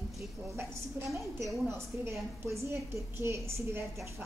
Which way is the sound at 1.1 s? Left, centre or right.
Right.